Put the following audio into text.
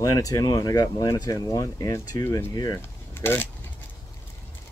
Melanotan 1. I got Melanotan 1 and 2 in here. Okay.